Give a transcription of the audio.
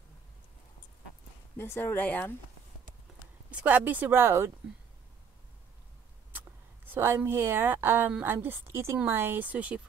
This is the road I am. It's quite a busy road. So I'm here. I'm just eating my sushi.